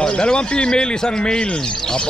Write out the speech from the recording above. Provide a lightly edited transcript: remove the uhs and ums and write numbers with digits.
Dalawang female, isang male. Opo.